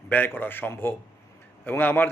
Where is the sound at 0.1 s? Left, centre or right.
Left.